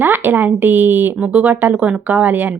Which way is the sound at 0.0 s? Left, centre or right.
Right.